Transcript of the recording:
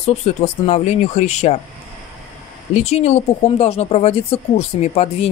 Способствует восстановлению хряща. Лечение лопухом должно проводиться курсами по 2